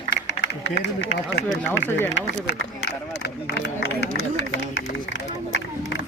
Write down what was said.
మీ పేరు, మీ నమస్తే చేయండి, నమస్తే.